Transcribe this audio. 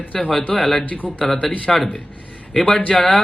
হয়তো অ্যালার্জি খুব তাড়াতাড়ি সারবে। এবার যারা